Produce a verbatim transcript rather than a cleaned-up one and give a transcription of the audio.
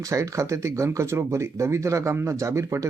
Site ખાતેથી ઘન કચરો ભરી રવિધરા ગામના જાબીર પટેલ.